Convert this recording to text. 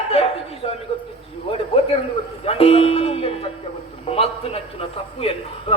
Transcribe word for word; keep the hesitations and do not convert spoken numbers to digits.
ಗೊತ್ತಿಜ್ಜಿ ಸ್ವಾಮಿ, ಗೊತ್ತಿಜ್ಜಿ. ಓಡೆ ಬೋತಿರಂದು ಗೊತ್ತಿಜ್ಜಿ. ಅಂಡ ಬದುಕುದು ಉಲ್ಲೇಖ ಸತ್ಯ ಗೊತ್ತು. ಮತ್ತು ನಚ್ಚುನ ತಪ್ಪು ಎನ್ನ.